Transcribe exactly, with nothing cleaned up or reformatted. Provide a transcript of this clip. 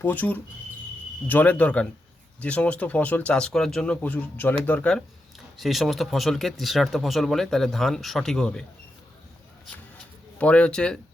প্রচুর জলের দরকার, যে সমস্ত ফসল চাষ করার জন্য প্রচুর জলের দরকার, সেই সমস্ত ফসলকে তৃষ্ণার্ত ফসল বলে। তাহলে ধান সঠিক হবে। পরে হচ্ছে।